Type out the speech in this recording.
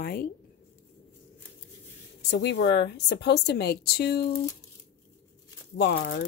White. So we were supposed to make two large.